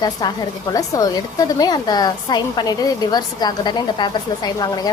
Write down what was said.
ஆக இருக்கு போல. ஸோ எடுத்ததுமே அந்த சைன் பண்ணிட்டு டிவோர்ஸுக்காக தானே இந்த பேப்பர்ஸ்ல சைன் வாங்குனீங்க.